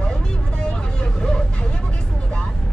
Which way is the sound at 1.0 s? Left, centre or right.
Centre.